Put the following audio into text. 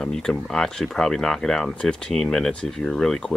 You can actually probably knock it out in 15 minutes if you're really quick.